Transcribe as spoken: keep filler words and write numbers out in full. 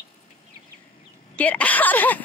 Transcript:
Get out of